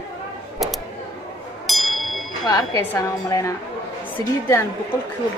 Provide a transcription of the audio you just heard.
Waa arkaysaan aan umalaynaa saliidan 100%.